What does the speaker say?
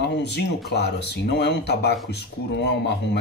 Marronzinho claro assim, não é um tabaco escuro, não é um marrom.